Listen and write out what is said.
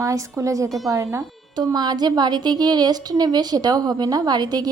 মা স্কুলে যেতে পারে না। তো মা যে বাড়িতে গিয়ে রেস্ট নেবে সেটাও হবে না, বাড়িতে গিয়ে।